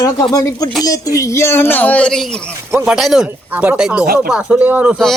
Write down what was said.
ખબર નહીં પડતી લે તું યાર ના આવું કરી. પણ પટાઈ દો ને. પટાઈ દો. પાછો લેવાનો છે.